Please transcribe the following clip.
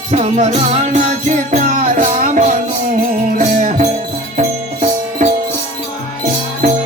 સમરણ સીતારામનું રે.